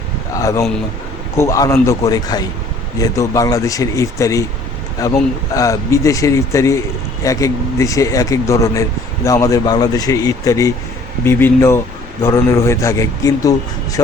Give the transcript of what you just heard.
এবং খুব আনন্দ করে খাই। যেহেতু বাংলাদেশের ইফতারি এবং বিদেশের ইফতারি এক এক দেশে এক এক ধরনের, আমাদের বাংলাদেশের ইফতারি বিভিন্ন ধরনের হয়ে থাকে, কিন্তু।